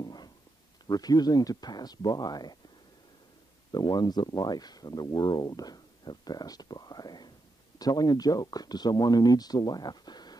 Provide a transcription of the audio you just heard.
Refusing to pass by the ones that life and the world have passed by. Telling a joke to someone who needs to laugh.